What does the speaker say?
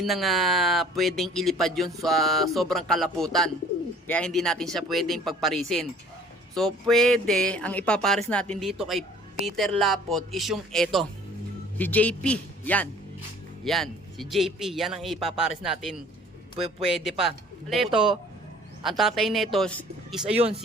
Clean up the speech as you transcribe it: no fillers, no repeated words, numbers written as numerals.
Na nga pwedeng ilipad yun sa sobrang kalaputan. Kaya hindi natin siya pwedeng pagparisin. So pwede, ang ipapares natin dito kay Peter Lapot is yung eto. Si JP. Yan. Yan. Si JP. Yan ang ipapares natin. Pwede pa. Ito, ang tatay nito is ayun,